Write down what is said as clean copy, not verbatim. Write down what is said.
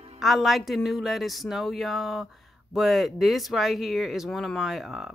I like the new Let It Snow, y'all, but this right here is one of my